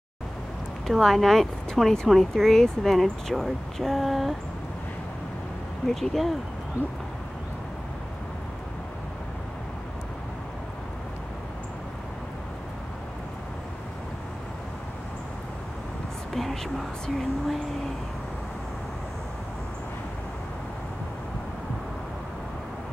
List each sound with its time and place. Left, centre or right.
0.8 s speech: centre
5.9 s speech: centre
16.3 s speech: centre